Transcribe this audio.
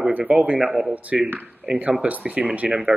We're evolving that model to encompass the human genome very